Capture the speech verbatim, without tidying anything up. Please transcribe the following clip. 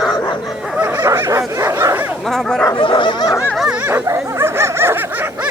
અને હવે તો લગભગ મહાભારતને જો મહાભારત થઈ ગયું છે.